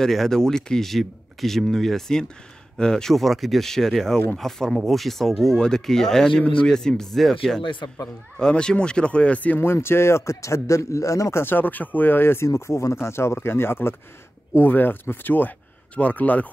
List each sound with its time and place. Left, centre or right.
0.0 s speech: centre; by 9.6 s left
9.6 s a man's voice: left
11.4 s speech: left
12.4 s a man's voice: left